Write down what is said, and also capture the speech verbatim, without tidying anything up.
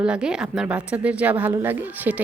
লাগে, আপনার বাচ্চাদের যা ভালো লাগে সেটাই।